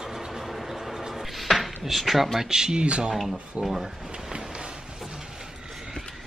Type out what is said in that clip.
Just dropped my cheese all on the floor.